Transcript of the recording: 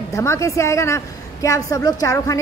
धमाके से आएगा ना कि आप सब लोग चारों खाने।